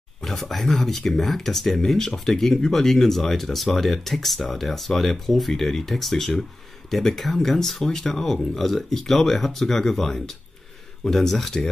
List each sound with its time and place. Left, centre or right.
0.2 s speech: centre